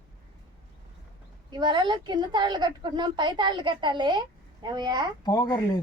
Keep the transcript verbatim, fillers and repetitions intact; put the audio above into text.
ఈ వలలో కింద తాళ్ళు కట్టుకుంటున్నాం, పై తాళ్ళు కట్టాలి. ఏమయ్యా? పోగర్లేదు.